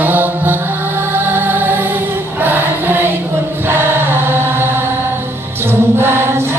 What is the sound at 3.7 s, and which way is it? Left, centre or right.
Chant, right.